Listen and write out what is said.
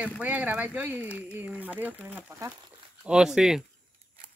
Voy a grabar yo y mi marido que venga para acá. Oh, sí.